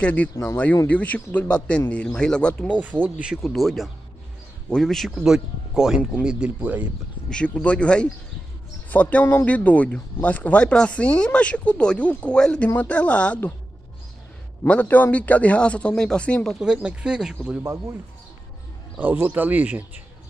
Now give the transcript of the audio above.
Acredito não, mas um dia eu vi Chico Doido batendo nele, mas ele agora tomou o fogo de Chico Doido, ó. Hoje eu vi Chico Doido correndo com medo dele por aí. O Chico Doido, velho, só tem o nome de doido, mas vai pra cima, Chico Doido, o coelho desmantelado. Manda teu amigo que é de raça também pra cima, pra tu ver como é que fica, Chico Doido, o bagulho. Olha os outros ali, gente.